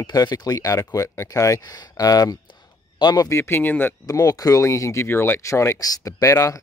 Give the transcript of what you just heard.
Perfectly adequate, okay? I'm of the opinion that the more cooling you can give your electronics, the better.